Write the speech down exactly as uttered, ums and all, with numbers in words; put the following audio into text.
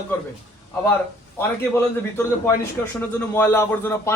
করবেন। আবার অনেকেই বলেন যে ভিতরে যে পয় নিষ্কাশনের জন্য ময়লা আবর্জনা।